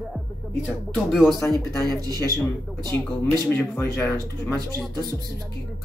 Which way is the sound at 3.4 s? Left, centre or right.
Left.